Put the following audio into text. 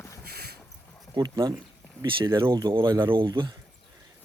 Kurtla bir şeyleri oldu, olayları oldu.